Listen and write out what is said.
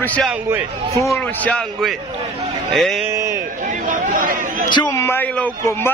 Shangwe, fulu shangwe. Chuma hilo huko.